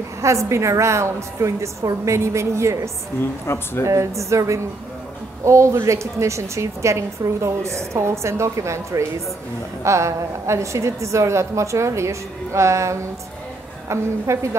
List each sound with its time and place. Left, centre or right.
0.2 s a woman's voice: right
3.4 s speech: left
3.8 s a woman's voice: right